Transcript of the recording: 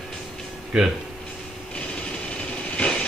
Good.